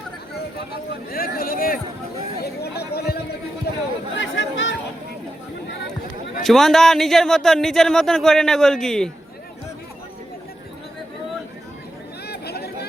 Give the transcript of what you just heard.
সুমন দা নিজের মতন করে না গোলকি।